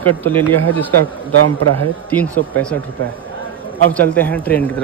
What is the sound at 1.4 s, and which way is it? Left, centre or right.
Speech, right.